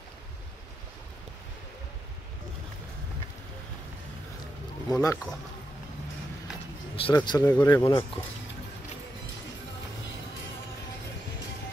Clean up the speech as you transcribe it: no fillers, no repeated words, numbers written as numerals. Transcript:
Monako. U sred Crne Gore je Monako.